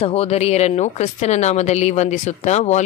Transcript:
ಸಹೋದರಿಯರನ್ನು ಕ್ರಿಸ್ತನ ನಾಮದಲ್ಲಿ ವಂದಿಸುತ್ತಾ.